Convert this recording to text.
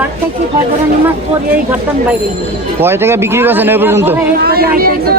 কয় টাকা বিক্রি করছেন এই পর্যন্ত?